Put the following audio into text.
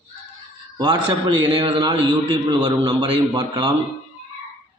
வாட்ஸ்அப்பில் இணைவதனால் யூடியூப்பில் வரும் நம்பரையும் பார்க்கலாம்.